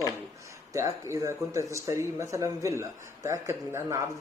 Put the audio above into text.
إذا كنت تشتري مثلا فيلا، تأكد من أن عدد.